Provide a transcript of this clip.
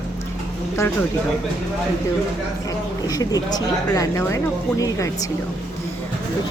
তরকা রুটি খাবো, কিন্তু এসে দেখছি রান্নাঘরে না পনির কাটছিল। তো।